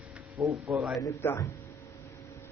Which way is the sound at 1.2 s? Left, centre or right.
Left.